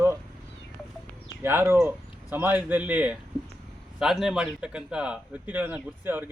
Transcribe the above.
ಯಾರು ಸಮಾಜದಲ್ಲಿ ಸಾಧನೆ ಮಾಡಿರ್ತಕ್ಕಂಥ ವ್ಯಕ್ತಿಗಳನ್ನು ಗುರುತಿಸಿ ಅವರಿಗೆ.